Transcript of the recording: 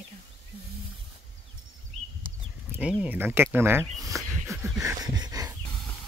เอ๊ะดังแก๊กนะนะ